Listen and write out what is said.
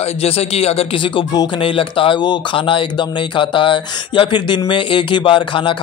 जैसे कि अगर किसी को भूख नहीं लगता है, वो खाना एकदम नहीं खाता है, या फिर दिन में एक ही बार खाना।